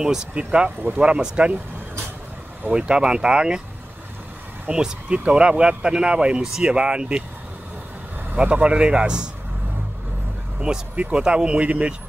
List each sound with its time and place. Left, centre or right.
0.3 s speech: right
2.7 s speech: centre
4.6 s speech: centre
8.3 s speech: right
10.6 s speech: centre